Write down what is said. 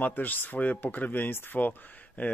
Ma też swoje pokrewieństwo.